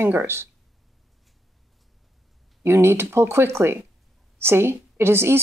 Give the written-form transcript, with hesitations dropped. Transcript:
Fingers. You need to pull quickly. See, it is easy.